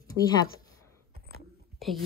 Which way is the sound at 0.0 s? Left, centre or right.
Centre.